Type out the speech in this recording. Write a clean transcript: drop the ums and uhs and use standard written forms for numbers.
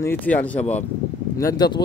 يعني شباب ندى.